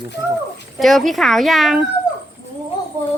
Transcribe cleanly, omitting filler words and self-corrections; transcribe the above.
เจอพี่ขาวยัง